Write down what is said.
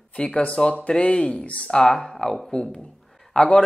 Fica só 3a ao cubo. Agora,